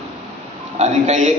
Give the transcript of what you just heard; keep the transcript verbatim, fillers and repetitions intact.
आणि काही एक.